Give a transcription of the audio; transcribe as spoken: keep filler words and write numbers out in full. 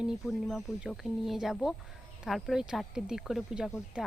পূর্ণিমা পুজোকে নিয়ে যাব, তারপরে ওই চারটের দিক করে পূজা করতে।